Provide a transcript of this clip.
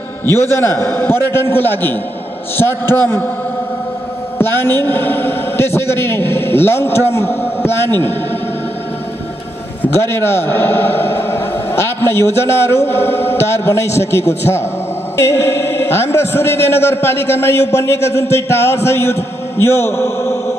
योजना पर्यटनको लागि short term planning, त्यसैगरी long term planning गरेर आफ्ना योजनाहरू तयार बनाइसकेको छ। हाम्रो सूर्योदय नगरपालिकामा यो बनिएका जुन चाहिँ टावर छ, यो।